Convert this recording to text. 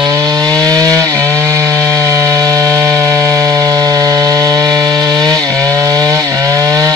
(no speech)